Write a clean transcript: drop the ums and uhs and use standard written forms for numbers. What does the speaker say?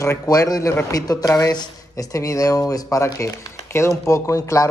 Recuerdo y les repito otra vez, este video es para que quede un poco en claro.